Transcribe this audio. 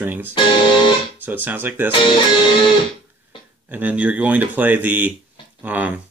Strings. So it sounds like this. And then you're going to play the